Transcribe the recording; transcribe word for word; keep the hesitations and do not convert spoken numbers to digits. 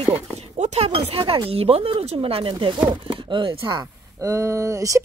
꽃화분 사각 이 번으로 주문하면 되고, 어, 자, 어, 십.